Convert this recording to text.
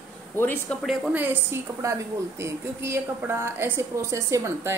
और इस कपड़े को ना एसी कपड़ा भी बोलते हैं, क्योंकि ये कपड़ा ऐसे प्रोसेस से बनता है।